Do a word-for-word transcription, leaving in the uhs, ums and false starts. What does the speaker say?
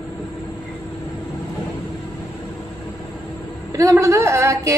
പിന്നെ നമ്മളിത്.